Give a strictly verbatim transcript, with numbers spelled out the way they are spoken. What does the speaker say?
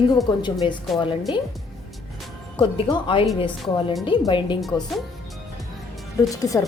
ఇంగువ కొంచెం వేసుకోవాలండి. కొద్దిగా ఆయిల్ వేసుకోవాలండి బైండింగ్ కోసం. రుచికి సరి.